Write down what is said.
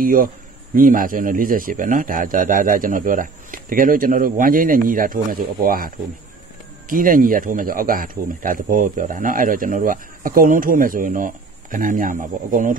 ရောညှိမှာဆိုရင်တော့48ပဲနော်။ဒါကျွန်တော်ပြောတာ။တကယ်လို့ကျွန်တော်တို့1ချင်းနဲ့ညီတာထိုးမယ်ဆိုအပေါ်ကဟာထိုးမယ်။ကီးနဲ့ညီတာထိုးမယ်ဆိုအောက်ကဟာထိုးမယ်။ဒါသဘောကိုပြောတာနော်။အဲ့တော့ကျွန်တော်တို့ကအကုန်လုံးထိုးမယ်ဆိုရင်တော့ကဏ္ဍများမှာပေါ့။အကုန်လုံး။